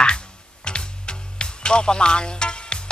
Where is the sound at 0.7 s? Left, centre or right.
Left.